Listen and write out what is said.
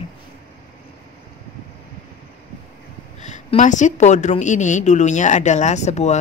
Masjid Bodrum ini dulunya adalah sebuah